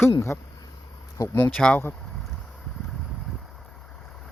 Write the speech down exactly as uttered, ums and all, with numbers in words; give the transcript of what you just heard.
ครึ่งครับ หกโมงเช้าครับ